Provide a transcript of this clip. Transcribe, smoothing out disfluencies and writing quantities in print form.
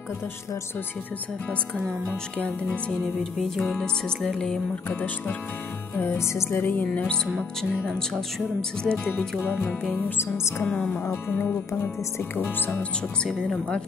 Arkadaşlar, Sosyete Sayfası kanalıma hoş geldiniz. Yeni bir video ile sizlerleyim arkadaşlar. Sizlere yeniler sunmak için her an çalışıyorum. Sizler de videolarımı beğeniyorsanız kanalıma abone olup bana destek olursanız çok sevinirim.